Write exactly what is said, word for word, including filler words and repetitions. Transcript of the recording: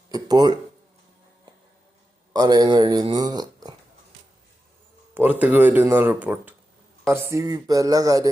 ഇപ്പോൾ അറിയാൻ കഴിയുന്നത്, പുറത്തേക്ക് വരുന്ന report. R C B ഇപ്പോൾ എല്ലാ കാര്യങ്ങളും.